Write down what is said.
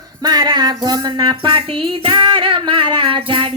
મારા ગોમના પાટીદાર, મારા જાડી.